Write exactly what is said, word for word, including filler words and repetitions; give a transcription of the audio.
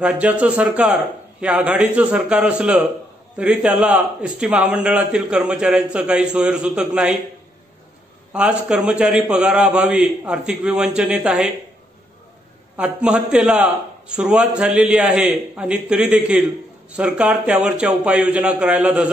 राज्याचं सरकार हे आघाडीचं सरकार असलं तरी त्याला एस टी महामंडळातील कर्मचाऱ्यांचं काही सोयरसुतक नाही. आज कर्मचारी पगाराअभावी आर्थिक विवंचनेत आहे. आत्महत्येला सुरुवात झालेली आहे आणि तरी देखील सरकार त्यावरच्या उपाययोजना करायला धजावत.